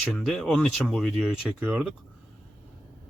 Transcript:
Şimdi onun için bu videoyu çekiyorduk.